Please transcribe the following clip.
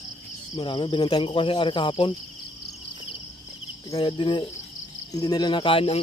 Marami, binantayan ko kasi ari kahapon. Kaya hindi nila nakain ang